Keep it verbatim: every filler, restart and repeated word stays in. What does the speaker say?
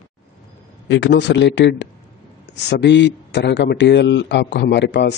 इग्नू से रिलेटेड सभी तरह का मटेरियल आपको हमारे पास।